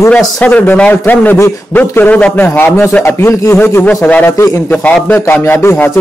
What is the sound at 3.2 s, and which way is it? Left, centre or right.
Speech, left.